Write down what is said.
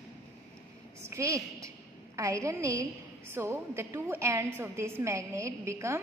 straight iron nail, so the two ends of this magnet become